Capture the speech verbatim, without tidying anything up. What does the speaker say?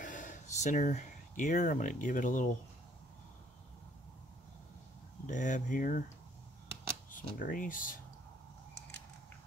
Center gear, I'm gonna give it a little dab here, some grease.